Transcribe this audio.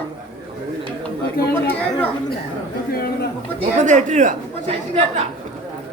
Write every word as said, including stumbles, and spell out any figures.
മുപ്പത്തിയേഴ് രൂപ. മുപ്പത്തി എട്ട് രൂപ. മുപ്പത്തിയെട്ട് രൂപ.